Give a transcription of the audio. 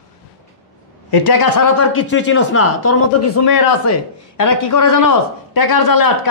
এই টাকা ছাড়া তোর কিচ্ছুই চিনস না। তোর মতো কিছু মেয়েরা আছে, এরা কি করে জানোস? টাকার জালে আটকা।